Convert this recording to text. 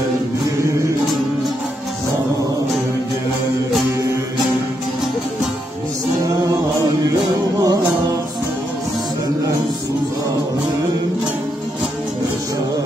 Geldi, zamanı geldi. İstemem ayrılmak senden sultanım.